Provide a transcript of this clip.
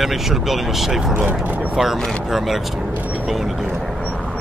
Make sure the building was safe for the firemen and the paramedics to go in the door.